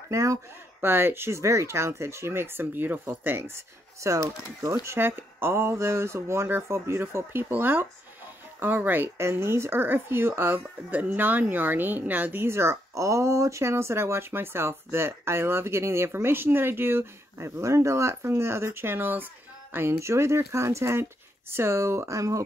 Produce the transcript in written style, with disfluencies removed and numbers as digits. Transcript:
Now, but she's very talented. She makes some beautiful things. So go check all those wonderful, beautiful people out. All right, and these are a few of the non-Yarney. Now, these are all channels that I watch myself that I love getting the information that I do. I've learned a lot from the other channels. I enjoy their content. So I'm hoping